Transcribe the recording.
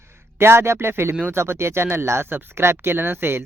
त्याआधी आपल्या फिल्मी उचापत या चॅनलला सबस्क्राईब केलं नसेल.